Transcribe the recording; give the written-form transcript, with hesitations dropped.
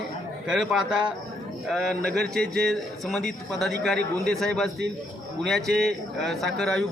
खरं पाहता नगरचे जे संबंधित पदाधिकारी गोंदे साहेब असतील, पुण्याचे साखर आयुक्त.